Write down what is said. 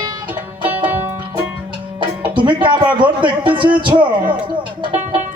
তুমি কাবা ঘর দেখতে চেয়েছ?